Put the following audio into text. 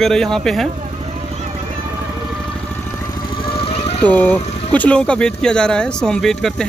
वगैरह यहाँ पे हैं, तो कुछ लोगों का वेट किया जा रहा है, सो हम वेट करते हैं।